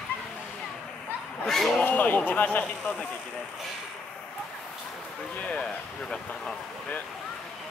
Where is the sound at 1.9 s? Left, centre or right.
Left.